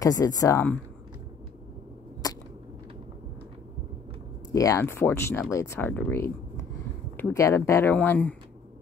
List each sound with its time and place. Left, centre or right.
0.0 s speech: centre
2.2 s a sound: centre
4.6 s speech: centre